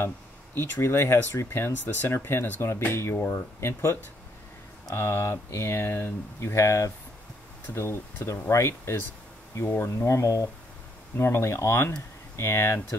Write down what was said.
Each relay has three pins. The center pin is going to be your input, and you have to the right is your normally on, and to